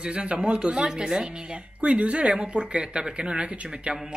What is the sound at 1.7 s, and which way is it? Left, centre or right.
Speech, right.